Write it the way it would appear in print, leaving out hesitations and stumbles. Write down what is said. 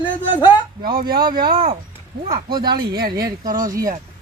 બેહો બેહો બેહો. હું આખો દાડી હેડ હેડ કરો છો યાર.